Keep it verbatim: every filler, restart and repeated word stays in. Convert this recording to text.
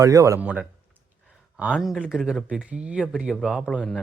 வாழ்க வளமுடன். ஆண்களுக்கு இருக்கிற பெரிய பெரிய ப்ராப்ளம் என்ன?